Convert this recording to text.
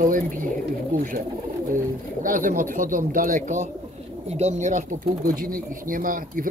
Gołębi w górze. Razem odchodzą daleko i do mnie raz po pół godziny ich nie ma i